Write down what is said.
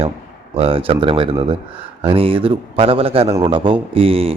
ചന്ദ്രൻ വരുന്നത്. അങ്ങനെ ഏതൊരു പല പല കാരണങ്ങളുണ്ട്. അപ്പോൾ ഈ